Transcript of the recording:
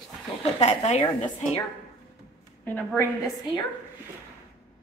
We'll put that there and this here. I'm going to bring this here.